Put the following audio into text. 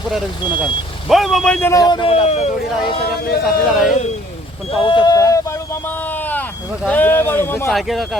करायला विसरू नका. आपल्या जोडीला हे सगळे आपले साथीदार आहेत, पण पाहू शकता. हे बघा, हे चाळके काका.